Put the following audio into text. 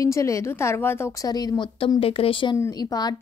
చూపించలేదు. తర్వాత ఒకసారి ఇది మొత్తం డెకరేషన్ ఈ పార్ట్.